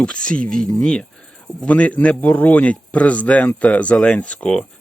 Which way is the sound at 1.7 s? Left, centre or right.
Left.